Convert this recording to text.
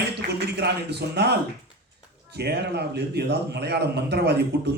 பயணித்துக் கொண்டிருக்கிறான் என்று சொன்னால், கேரளாவிலிருந்து ஏதாவது மலையாள மந்திரவாதியை கூட்டு வந்து.